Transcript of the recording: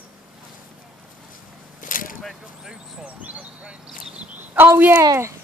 Oh yeah.